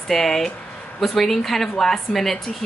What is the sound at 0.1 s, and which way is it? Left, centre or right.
A woman's voice, centre.